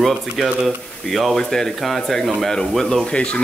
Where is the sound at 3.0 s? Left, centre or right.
Left.